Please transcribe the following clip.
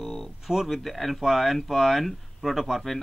4 with the N protoporphyrin.